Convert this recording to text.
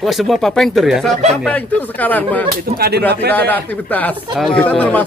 Wah, semua Papengtur ya? Papengtur sekarang mah. Itu Kadin Udah tidak ada aktivitas. Oh, gitu. Kita termasuk.